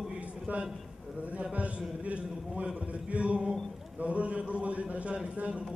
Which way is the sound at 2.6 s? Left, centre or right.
Right.